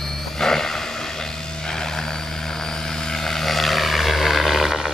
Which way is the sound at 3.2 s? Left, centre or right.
Centre.